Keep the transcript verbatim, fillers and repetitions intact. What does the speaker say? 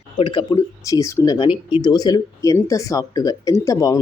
అప్పటికప్పుడు చేసుకున్నా కానీ ఈ దోశలు ఎంత సాఫ్ట్గా ఎంత బాగుంటాయి.